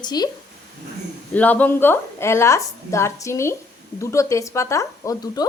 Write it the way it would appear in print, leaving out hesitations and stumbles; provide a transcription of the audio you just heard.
লবঙ্গ, এলাচ, দারচিনি, দুটো তেজপাতা ও দুটো।